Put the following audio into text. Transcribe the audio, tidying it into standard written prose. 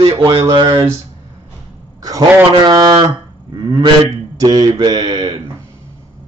The Oilers, Connor McDavid.